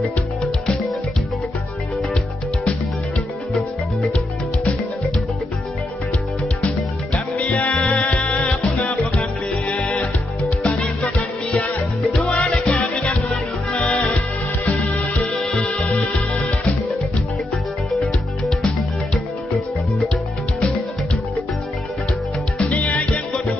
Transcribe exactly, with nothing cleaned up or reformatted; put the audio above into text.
Gambia, kuna fo Gambia, barinko Gambia, duwale kabila moluma. Ni ajen ko.